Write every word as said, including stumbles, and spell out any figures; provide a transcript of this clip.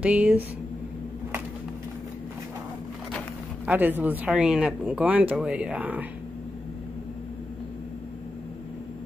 These. I just was hurrying up and going through it, y'all.